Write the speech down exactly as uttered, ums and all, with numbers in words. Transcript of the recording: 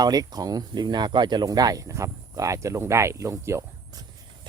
เล็กของริมนาก็จะลงได้นะครับ ก็อาจจะลงได้ลงเกี่ยว